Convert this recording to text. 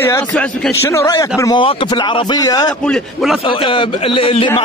شنو رأيك بالمواقف العربية اللي مع؟